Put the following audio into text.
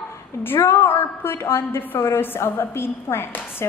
Draw or put on the photos of a bean plant. So